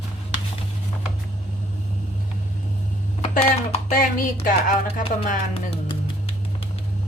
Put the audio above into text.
แป้งนี่กะเอานะคะ ประมาณหนึ่ง